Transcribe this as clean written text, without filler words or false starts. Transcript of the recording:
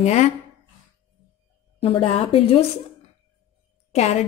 நம்மளோட apple juice, carrot.